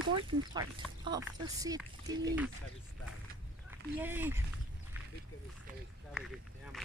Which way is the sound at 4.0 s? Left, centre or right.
Centre.